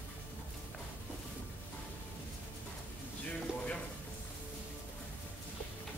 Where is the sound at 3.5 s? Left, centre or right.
Centre.